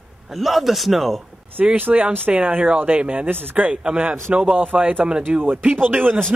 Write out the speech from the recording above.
I love the snow. Seriously, I'm staying out here all day, man. This is great. I'm gonna have snowball fights. I'm gonna do what people do in the snow.